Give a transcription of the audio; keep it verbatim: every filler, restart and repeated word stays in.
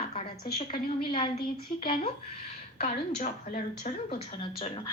আকার আছে, সেখানেও আমি লাল দিয়েছি। কেন? কারণ জ ফলার উচ্চারণ বোঝানোর জন্য।